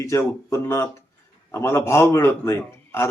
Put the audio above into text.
उत्पन्नात आम्हाला भाव मिळत नाही.